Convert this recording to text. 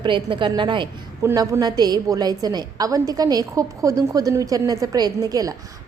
प्रयत्न करणार आहे. पुन्हा पुन्हा ते बोलायचं नाही. अवंतिकाने खूप खोदून खोदून विचारण्याचा प्रयत्न केला.